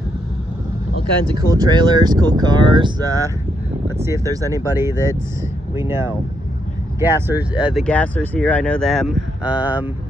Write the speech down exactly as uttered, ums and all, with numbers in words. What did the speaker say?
All kinds of cool trailers, cool cars. Uh, let's see if there's anybody that we know. Gassers, uh, the Gassers here, I know them. Um,